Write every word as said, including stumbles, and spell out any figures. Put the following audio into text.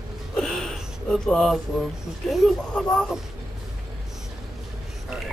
That's awesome. This game is awesome. Alright.